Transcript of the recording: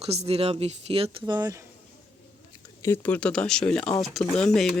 Lira bir fiyatı var. Evet, burada da şöyle altılı meyve.